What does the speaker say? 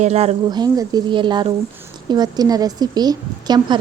ಎಲ್ಲರಿಗೂ ಹೆಂಗದಿರಿ ಎಲ್ಲರೂ? ಇವತ್ತಿನ ರೆಸಿಪಿ ಕೆಂಪು.